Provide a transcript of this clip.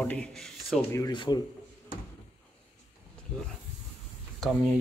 So beautiful. Come here.